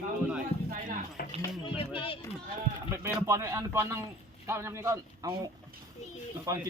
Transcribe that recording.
เบนปอนอันปอนนั่งก้าวน้ำนี่ก็เอา ปอนกิน